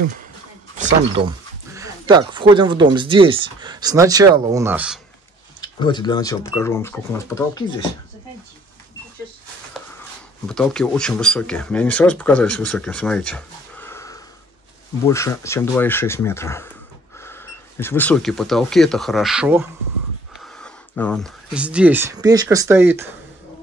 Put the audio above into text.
В сам дом. Так, входим в дом. Здесь сначала у нас... Давайте для начала покажу вам, сколько у нас потолки здесь. Потолки очень высокие. Мне они сразу показались высокими, смотрите. Больше, чем 2,6 метра. Здесь высокие потолки, это хорошо. Вон. Здесь печка стоит.